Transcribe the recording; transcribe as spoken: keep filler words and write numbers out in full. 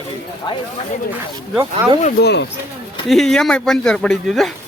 જો. આ હું ગોળો? ઈ એમાંય પંચર પડી ગયું છે.